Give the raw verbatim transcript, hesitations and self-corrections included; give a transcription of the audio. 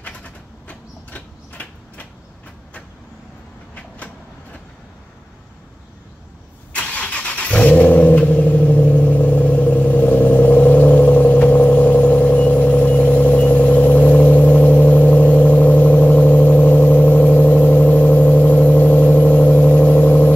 (no speech)